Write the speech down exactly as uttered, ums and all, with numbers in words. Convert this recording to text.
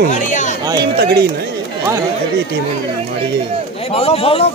Team तगड़ी ना, तगड़ी टीम माड़ी है।